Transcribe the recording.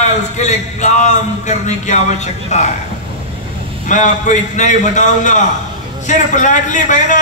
है, उसके लिए काम करने की आवश्यकता है। मैं आपको इतना ही बताऊंगा, सिर्फ लाडली बहना।